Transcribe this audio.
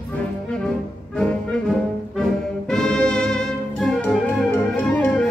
(no speech)